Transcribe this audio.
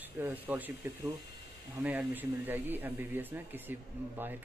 Scholarship के through हमें admission मिल जाएगी MBBS में किसी बाहर।